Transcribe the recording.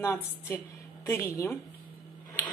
3.